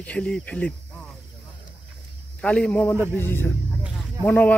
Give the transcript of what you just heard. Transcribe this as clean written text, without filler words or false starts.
खेली फिल्म। काली मभन्दा बिजी छ। म नभए।